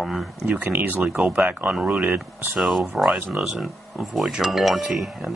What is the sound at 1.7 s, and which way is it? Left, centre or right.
Speech, centre.